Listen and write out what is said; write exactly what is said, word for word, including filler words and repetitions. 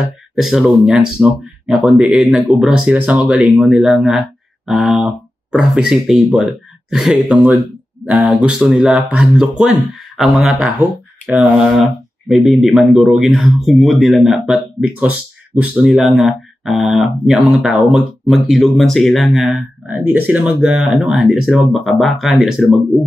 Thessalonians, no, nga kundi eh, nag-obra sila sa kaugalingon nila nga uh, prophecy table kay tungod uh, gusto nila pahadlokon ang mga tao. Uh, maybe hindi man guro ginahungod nila na, but because gusto nila nga uh, nga ang mga tao mag mag-ilog man sa ila nga uh, hindi na sila mag uh, ano ah, hindi na sila magbaka-baka, hindi na sila mag